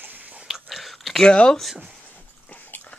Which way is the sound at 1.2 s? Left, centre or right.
Left.